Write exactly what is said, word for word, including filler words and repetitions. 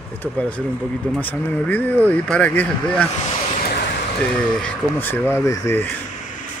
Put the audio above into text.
Esto para hacer un poquito más ameno el video y para que vean eh, cómo se va desde